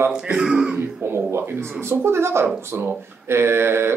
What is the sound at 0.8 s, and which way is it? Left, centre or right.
Speech, right.